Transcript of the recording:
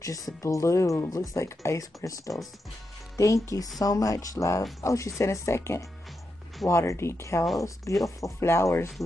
Just blue. Looks like ice crystals. Thank you so much, love. Oh, she sent a second water decals. Beautiful flowers.